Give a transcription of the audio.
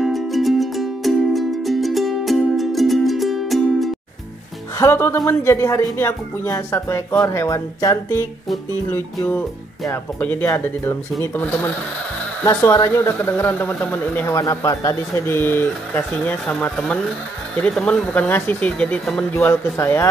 Halo teman-teman, jadi hari ini aku punya satu ekor hewan cantik, putih, lucu. Ya pokoknya dia ada di dalam sini teman-teman. Nah suaranya udah kedengeran teman-teman, ini hewan apa. Tadi saya dikasihnya sama temen. Jadi temen bukan ngasih sih, jadi temen jual ke saya.